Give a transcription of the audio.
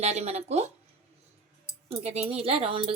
ఉండాలి మనకు. ఇంకా దీన్ని ఇలా రౌండ్.